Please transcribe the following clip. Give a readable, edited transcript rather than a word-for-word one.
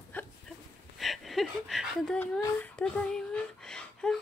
ただいま、ただいま。